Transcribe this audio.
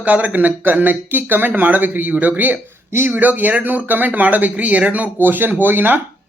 ಆದ್ರೆ ನಕ್ಕಿ ಕಮೆಂಟ್ ಮಾಡಬೇಕ್ರಿ ಈ ವಿಡಿಯೋಕ್ರಿ. ಈ ವಿಡಿಯೋಗೆ 200 ಕಮೆಂಟ್ ಮಾಡಬೇಕ್ರಿ. 200 ಕ್ವಶನ್ ಹೋಗಿನ.